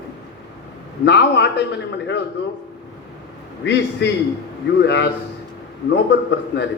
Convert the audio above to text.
ನಾವು ಆ ಟೈಮಲ್ಲಿ ನಿಮ್ಮನ್ನು ಹೇಳೋದು, we see you as noble personality.